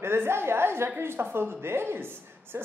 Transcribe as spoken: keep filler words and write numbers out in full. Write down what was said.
Beleza? E aliás, já que a gente tá falando deles, você